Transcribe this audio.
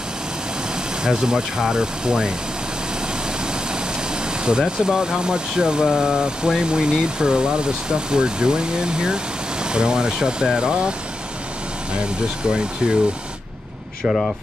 has a much hotter flame. So that's about how much of a flame we need for a lot of the stuff we're doing in here. But I want to shut that off. I am just going to shut off.